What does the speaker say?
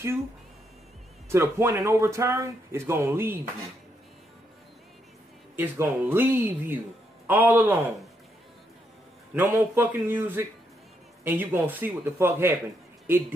You to the point of no return, it's gonna leave you. It's gonna leave you all alone. No more fucking music, and you gonna see what the fuck happened. It